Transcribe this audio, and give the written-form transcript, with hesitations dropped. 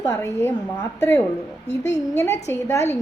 പറയുകയും മാത്രമേ ഉള്ളൂ. ഇത് ഇങ്ങനെ ചെയ്താൽ.